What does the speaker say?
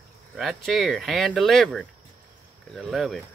Right here, hand delivered. Because I love him.